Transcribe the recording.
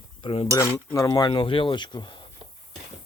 Беремо нормальну грілочку.